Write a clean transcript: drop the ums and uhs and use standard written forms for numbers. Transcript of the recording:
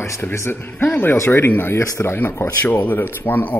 Place to visit. Apparently I was reading though yesterday, not quite sure, that it's one of